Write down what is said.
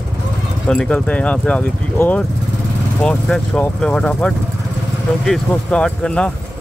तो निकलते हैं यहाँ से आगे की ओर, पहुँचते हैं शॉप पे फटाफट, क्योंकि इसको स्टार्ट करना।